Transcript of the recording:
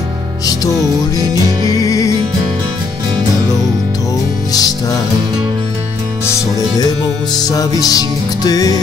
一人になろうとした。それでも寂しくて。